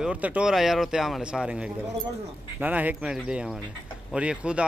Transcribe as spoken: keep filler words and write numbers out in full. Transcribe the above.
और तो टोरा यार, होते आवाने सारे एक दफा। ना ना एक मिनट दे आवाने। और ये खुद।